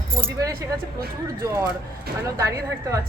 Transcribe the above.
প্রদীপের এসে গেছে প্রচুর জ্বর, মানে ও দাঁড়িয়ে থাকতে পারছে।